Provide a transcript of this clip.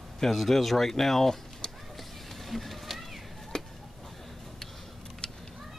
As it is right now.